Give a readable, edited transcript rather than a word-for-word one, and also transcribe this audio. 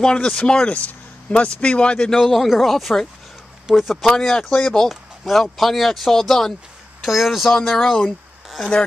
One of the smartest. Must be why they no longer offer it with the Pontiac label. Well, Pontiac's all done. Toyota's on their own, and they're